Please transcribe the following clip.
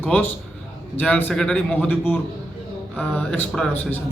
Ghosh, general secretary, Mahadipur exporter association.